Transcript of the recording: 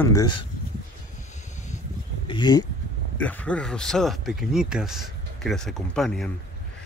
Grandes y las flores rosadas pequeñitas que las acompañan.